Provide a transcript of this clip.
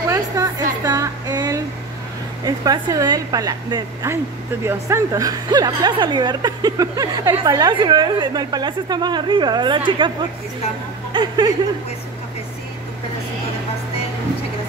Puesta está el espacio del palacio, ay, Dios santo, la Plaza Libertad. El palacio, no, el palacio está más arriba, ¿verdad, chicas? Estamos compartiendo pues un cafecito, un pedacito de pastel. Muchas gracias.